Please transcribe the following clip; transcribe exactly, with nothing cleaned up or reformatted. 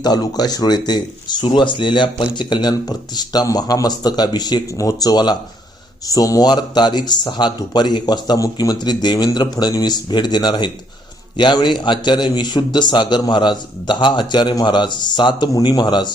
तालुका शिरोळ येथे सुरू असलेल्या पंचकल्याण प्रतिष्ठा महामस्तकाभिषेक महोत्सवाला सोमवार तारीख सहा दुपारी एक वाजता मुख्यमंत्री देवेंद्र फडणवीस भेट देणार आहेत. यावेळी आचार्य विशुद्ध सागर महाराज, दहा आचार्य महाराज, सात मुनी महाराज.